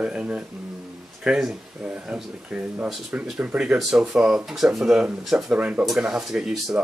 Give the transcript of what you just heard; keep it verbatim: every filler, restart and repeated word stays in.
In it, and it's crazy. Yeah, absolutely crazy. No, so it's been it's been pretty good so far, except for the Mm. except for the rain. But we're going to have to get used to that.